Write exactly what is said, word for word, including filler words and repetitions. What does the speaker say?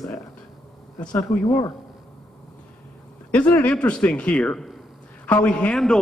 That? That's not who you are. Isn't it interesting here how he handles